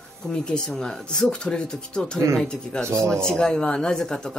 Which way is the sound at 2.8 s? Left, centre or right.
Right.